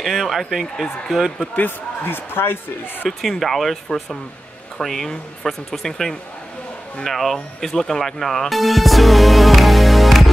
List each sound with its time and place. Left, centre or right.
0.0 s speech: centre
2.0 s speech: left
3.1 s speech: centre